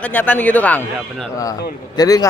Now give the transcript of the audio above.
Kenyataan gitu, Kang. Ya benar. Nah, jadi nggak.